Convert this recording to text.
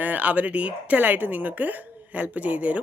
അവർ detail ആയിട്ട് നിങ്ങൾക്ക് help ചെയ്തു തരും.